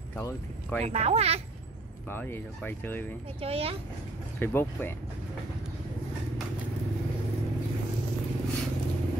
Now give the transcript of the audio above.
Cháu thì quay. Báo hả? Báo gì cho quay chơi với. Quay chơi á. Facebook vậy.